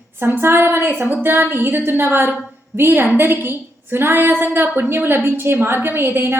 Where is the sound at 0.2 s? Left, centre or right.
Right.